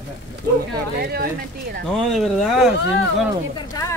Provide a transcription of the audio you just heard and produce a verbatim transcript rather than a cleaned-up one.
¿En serio es mentira? No, de verdad, sí me acuerdo. Es verdad.